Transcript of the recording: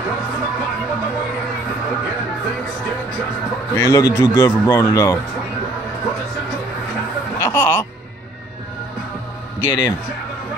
Ain't looking too good for Broner though. Uh-huh. Get him.